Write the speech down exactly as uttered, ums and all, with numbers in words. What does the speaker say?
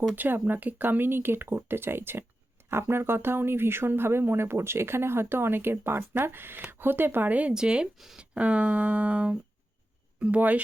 করছে, আপনাকে কমিউনিকেট করতে চাইছে। আপনার কথা উনি ভীষণভাবে মনে পড়ছে। এখানে হয়তো অনেকের পার্টনার হতে পারে যে বয়স।